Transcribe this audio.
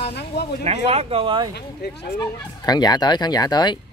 Nắng quá cô ơi. Khán giả tới, khán giả tới.